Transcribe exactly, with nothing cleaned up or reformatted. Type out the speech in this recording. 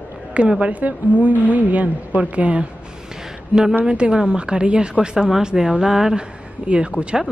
Que me parece muy muy bien, porque normalmente con las mascarillas cuesta más de hablar y de escuchar.